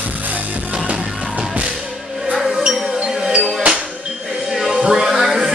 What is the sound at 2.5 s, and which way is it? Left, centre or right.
Music, centre.